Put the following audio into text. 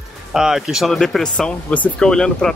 A questão da depressão, você fica olhando para